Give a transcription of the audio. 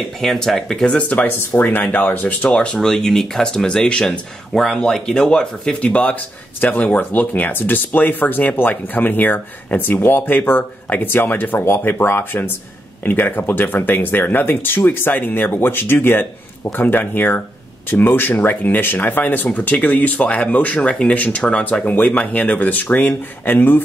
Pantech, because this device is $49, there still are some really unique customizations where I'm like, you know what, for 50 bucks, it's definitely worth looking at. So display, for example, I can come in here and see wallpaper. I can see all my different wallpaper options, and you've got a couple different things there. Nothing too exciting there, but what you do get, we'll come down here to motion recognition. I find this one particularly useful. I have motion recognition turned on so I can wave my hand over the screen and move